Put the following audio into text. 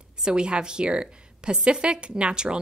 So we have here Pacific Natural.